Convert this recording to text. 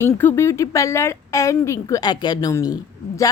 Rinku beauty parlour and Rinku academy.